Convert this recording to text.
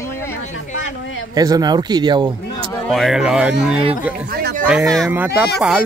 Eso no es orquídea, vos. Oye, mata palo.